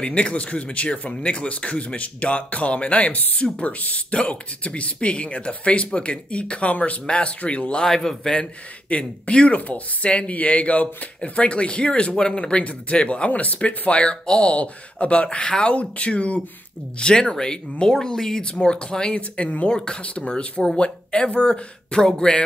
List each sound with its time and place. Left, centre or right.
0.0 s speech: left
7.8 s speech: centre
8.4 s speech: left
19.1 s speech: left
19.7 s speech: left